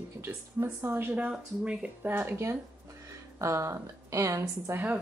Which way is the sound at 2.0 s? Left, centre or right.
Right.